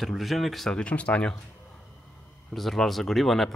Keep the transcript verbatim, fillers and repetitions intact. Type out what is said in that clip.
Blažilnik, vse v odličnem stanju. Rezervoar za gorivo ne.